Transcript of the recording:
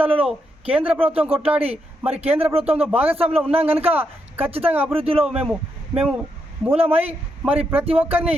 కేంద్ర ప్రభుత్వం కొట్లాడి మరి కేంద్ర ప్రభుత్వంతో భాగస్వామ్యంలో ఉన్నాం కనుక ఖచ్చితంగా అభివృద్ధిలో మేము మూలమై మరి ప్రతి ఒక్కరిని.